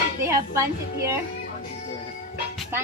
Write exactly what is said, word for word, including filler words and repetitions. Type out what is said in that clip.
They have pancit here.